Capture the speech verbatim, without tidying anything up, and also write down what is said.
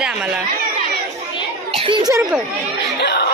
आम्हाला. तीनशे रुपये.